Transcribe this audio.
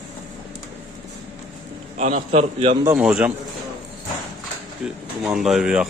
Anahtar yanında mı hocam? Bir kumandayı bir yak.